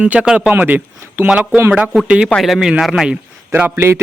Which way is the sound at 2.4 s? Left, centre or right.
Centre.